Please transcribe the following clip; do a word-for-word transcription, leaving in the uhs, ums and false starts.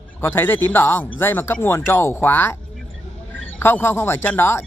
Có thấy dây tím đỏ không? Dây mà cấp nguồn cho ổ khóa ấy. Không không không phải chân đó.